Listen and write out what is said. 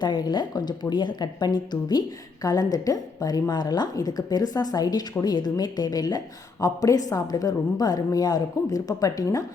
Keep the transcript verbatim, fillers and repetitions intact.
தழைகளை கொஞ்சம் பொடியாக கட் பண்ணி தூவி கலந்துட்டு பரிமாறலாம். இதுக்கு பெருசாக சைடிஷ் கூட எதுவுமே தேவையில்லை. அப்படியே சாப்பிடவே ரொம்ப அருமையாக இருக்கும். விருப்பப்பட்டீங்கன்னா.